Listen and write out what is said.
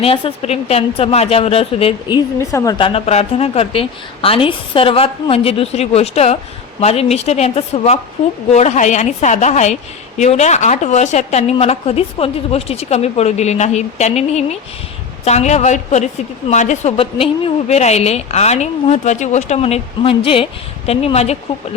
आणि असंच प्रेम त्यांचं माझ्यावर असू दे हीच मी समर्थांना प्रार्थना करते. आणि सर्वात म्हणजे दुसरी गोष्ट, माझे मिस्टर यांचा स्वभाव खूप गोड आहे आणि साधा आहे. एवढ्या 8 वर्षात त्यांनी मला कधीच कोणतीच गोष्टीची कमी पडू दिली नाही. त्यांनी नेहमी चांगल्या वाईट परिस्थितीत माझ्यासोबत नेहमी उभे राहिले. आणि महत्त्वाची गोष्ट म्हणजे त्यांनी माझे खूप.